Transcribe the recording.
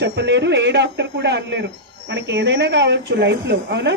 చెప్పలేరు, ఏ డాక్టర్ కూడా అనలేరు. మనకి ఏదైనా కావచ్చు లైఫ్ లో, అవునా?